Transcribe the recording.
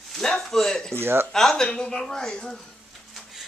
Left foot. Yep. I'm gonna move my right. Huh?